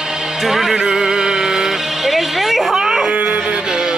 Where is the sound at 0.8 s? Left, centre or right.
Centre.